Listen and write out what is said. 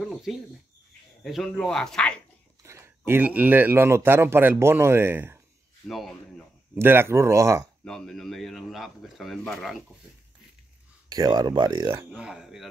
No sirve. Eso es lo asalto. Y lo anotaron para el bono de... No, hombre, no. De la Cruz Roja. No, hombre, no me dieron nada porque estaba en Barranco. Qué barbaridad. Nada, mira.